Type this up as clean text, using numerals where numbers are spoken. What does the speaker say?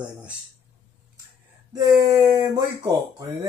ざいます。で、もう一個、これね。